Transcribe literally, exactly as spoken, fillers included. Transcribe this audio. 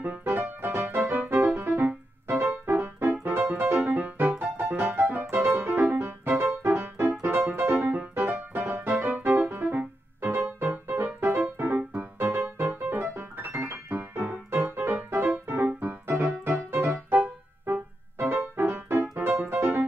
(no speech)